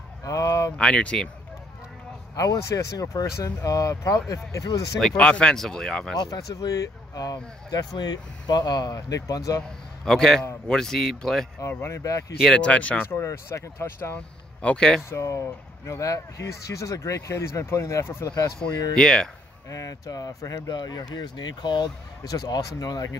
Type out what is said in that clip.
On your team? I wouldn't say a single person. Probably if it was a single person. Offensively. Offensively, definitely Nick Bunza. Okay. What does he play? Running back. He had a touchdown. He scored our second touchdown. Okay. So, you know, that he's just a great kid. He's been putting the effort for the past 4 years. Yeah. And for him to hear his name called, it's just awesome knowing that I can